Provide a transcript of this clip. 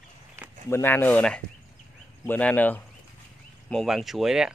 Banana này, banana màu vàng chuối đấy ạ.